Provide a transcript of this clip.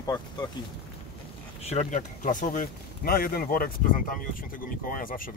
Taki średniak klasowy na jeden worek z prezentami od Świętego Mikołaja zawsze.